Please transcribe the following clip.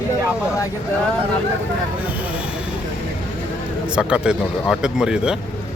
ಸಖತ್ತೈತೆ ನೋಡ್ರಿ, ಆಟದ ಮರಿ ಇದೆ.